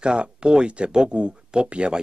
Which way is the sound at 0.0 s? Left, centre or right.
Right.